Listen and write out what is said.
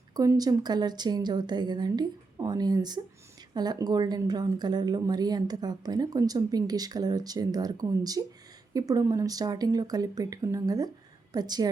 కొంచెం colour change అవుతాయి కదండి ఆనియన్స్, అలా గోల్డెన్ బ్రౌన్ కలర్లో మరీ అంత కాకపోయినా కొంచెం పింకిష్ కలర్ వచ్చేంత వరకు ఉంచి, ఇప్పుడు మనం స్టార్టింగ్లో కలిపి పెట్టుకున్నాం కదా పచ్చి.